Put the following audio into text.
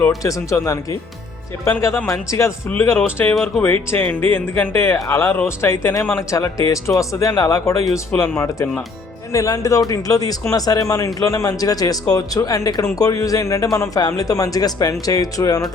Load చేసి ఉంచాం దానికి. చెప్పాను కదా, మంచిగా ఫుల్గా రోస్ట్ అయ్యే వరకు వెయిట్ చేయండి. ఎందుకంటే అలా రోస్ట్ అయితేనే మనకు చాలా టేస్ట్ వస్తుంది అండ్ అలా కూడా యూస్ఫుల్ అనమాట తిన్నా. అండ్ ఇలాంటిది ఒకటి ఇంట్లో తీసుకున్నా సరే మనం ఇంట్లోనే మంచిగా చేసుకోవచ్చు. అండ్ ఇక్కడ ఇంకో యూజ్ ఏంటంటే మనం ఫ్యామిలీతో మంచిగా స్పెండ్ చేయొచ్చు. ఏమైనా.